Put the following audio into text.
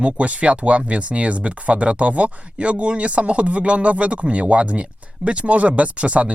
Smukłe światła, więc nie jest zbyt kwadratowo i ogólnie samochód wygląda według mnie ładnie. Być może bez przesadnych